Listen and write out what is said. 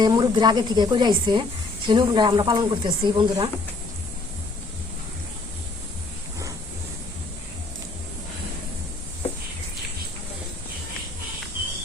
মুরব্বীর আগে থেকে করে আইছে, সেই নিয়মটা আমরা পালন করতেছি বন্ধুরা।